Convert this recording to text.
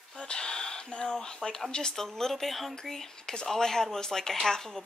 But now, like, I'm just a little bit hungry because all I had was like a half of a